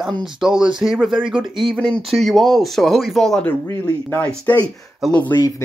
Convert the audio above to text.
Dan's Dollars here. A very good evening to you all. So I hope you've all had a really nice day, a lovely evening.